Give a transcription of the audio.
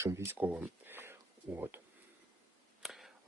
Військовим. От.